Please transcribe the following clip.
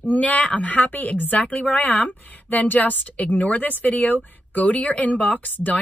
Nah, I'm happy exactly where I am, then just ignore this video, go to your inbox, down